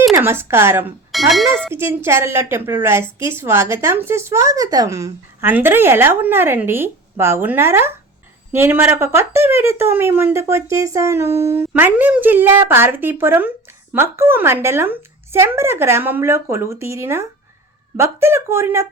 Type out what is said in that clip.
నమస్కారం. అరుణాస్ కిచెన్ ఛానల్లో టెంపుల్ వ్లాగ్స్కి స్వాగతం, సుస్వాగతం. అందరూ ఎలా ఉన్నారండి? బాగున్నారా? నేను మరొక కొత్త వీడియోతో మీ ముందుకు వచ్చేసాను. మన్యం జిల్లా పార్వతీపురం మక్కువ మండలం శంబర గ్రామంలో కొలువు తీరిన భక్తులు కోరిన